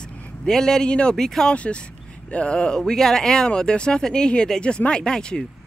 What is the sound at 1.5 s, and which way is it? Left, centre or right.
Speech, left.